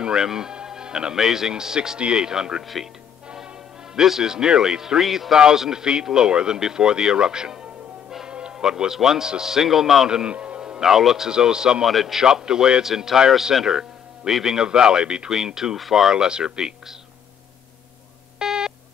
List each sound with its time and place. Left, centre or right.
0.0 s music: centre
1.1 s speech: centre
2.6 s speech: centre
4.0 s speech: centre
5.0 s speech: centre
5.3 s speech: centre
10.0 s a man's voice: centre
10.3 s music: right
10.6 s a man's voice: centre
11.8 s a man's voice: centre
18.4 s beep: centre